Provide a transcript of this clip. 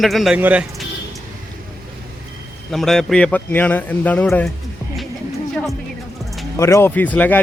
കണ്ടിട്ടുണ്ടോ ഇങ്ങോരെ? നമ്മുടെ പ്രിയ പത്നിയാണ്. എന്താണ് ഇവിടെ അവരുടെ ഓഫീസിലെ?